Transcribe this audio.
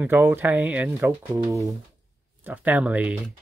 Goten and Goku, the family.